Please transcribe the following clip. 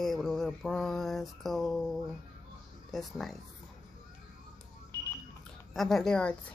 With a little bronze gold. That's nice. I think there are